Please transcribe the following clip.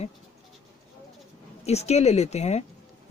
Scale ले लेते हैं।